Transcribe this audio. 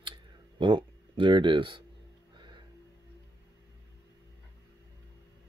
Well, there it is.